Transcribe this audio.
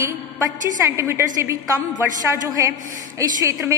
25 centimetre से भी कम वर्षा जो है इस क्षेत्र में।